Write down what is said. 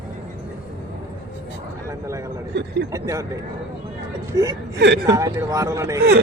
అలాంటి వారంలోనే.